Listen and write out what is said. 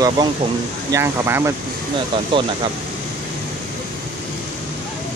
ตัวบ้องผมย่างเข้ามาเมื่อตอนต้นนะครับ